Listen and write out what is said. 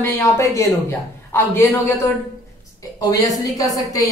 हमें यहाँ पे गेन हो गया। अब गेन हो गया तो ऑब्वियसली कह सकते हैं।